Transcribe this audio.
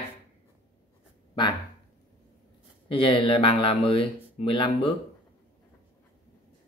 Bằng. Như vậy là bằng là 10, 15 bước.